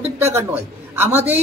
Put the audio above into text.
টাকা নয়, আমাদের।